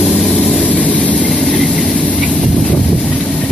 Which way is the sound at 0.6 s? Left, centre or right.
Left.